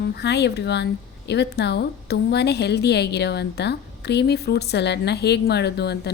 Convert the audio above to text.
Hi everyone, ಇವತ್ತು ನಾವು ತುಂಬಾ ಹೆಲ್ದಿಯಾಗಿರುವಂಥ ಕ್ರೀಮಿ ಫ್ರೂಟ್ ಸಲಾಡ್ನ ಹೇಗೆ ಮಾಡೋದು ಅಂತ.